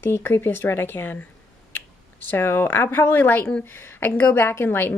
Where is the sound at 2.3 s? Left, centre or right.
Left.